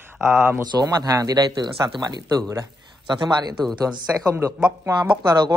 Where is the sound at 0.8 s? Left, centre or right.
Right.